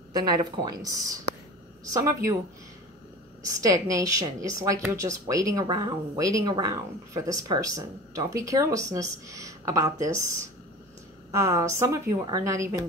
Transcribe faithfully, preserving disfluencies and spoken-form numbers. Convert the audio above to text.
The Knight of Coins. Some of you, stagnation. It's like you're just waiting around, waiting around for this person. Don't be carelessness about this. Uh, some of you are not even